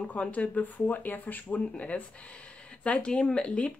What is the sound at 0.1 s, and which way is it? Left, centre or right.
Speech, left.